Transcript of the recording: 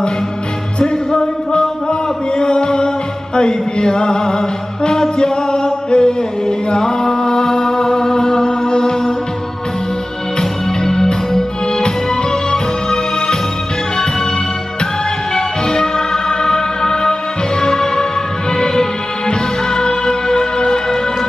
七分靠打拼，爱拼才会赢。